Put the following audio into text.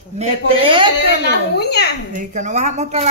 Métetelo. Las uñas. Sí, que no vas a mostrar la